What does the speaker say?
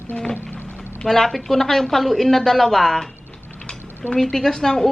Malapit ko na kayong paluin na dalawa. Tumitigas na ang